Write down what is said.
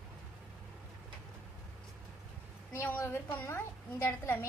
நீங்கள் உங்கள் விருப்பம்னா இந்த இடத்துல.